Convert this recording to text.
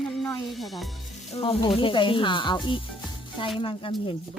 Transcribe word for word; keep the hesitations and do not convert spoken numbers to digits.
มันน้อยเท่าไหร่ หอมโห นี่ไปหาเอาอีกใส่มันก็เห็น.